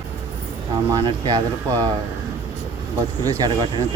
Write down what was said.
మానాటి పేదలు బతుకులు చెడగొట్టడం.